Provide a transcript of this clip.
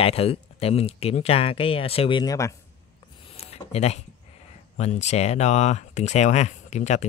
Chạy thử để mình kiểm tra cái cell pin các bạn. Thì đây mình sẽ đo từng cell ha, kiểm tra từng.